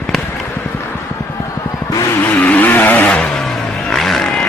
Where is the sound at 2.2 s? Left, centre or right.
Left.